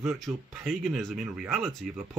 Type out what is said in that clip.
Virtual paganism in reality of the